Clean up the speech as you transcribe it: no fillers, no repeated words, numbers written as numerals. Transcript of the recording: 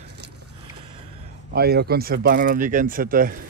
A i dokonce bananový kencete.